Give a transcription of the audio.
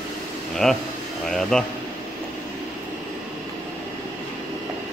Ha, ayada.